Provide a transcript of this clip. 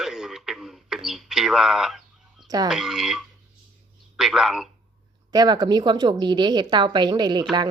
เป็นที่ว่า จ้า ไอ้เลขล่าง แต่ว่าก็มีความโชคดีเด้เฮ็ดเต่าไปยังได้เลขล่าง